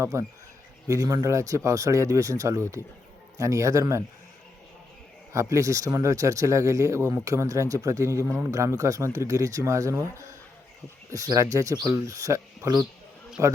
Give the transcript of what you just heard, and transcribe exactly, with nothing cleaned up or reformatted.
आपण विधिमंडळाचे पावसाळी अधिवेशन चालू होते आणि ह्या दरम्यान आपले शिष्टमंडळ चर्चेला गेले व मुख्यमंत्र्यांचे प्रतिनिधी म्हणून ग्रामविकास मंत्री गिरीशजी महाजन व राज्याचे फल फलोत्पादन.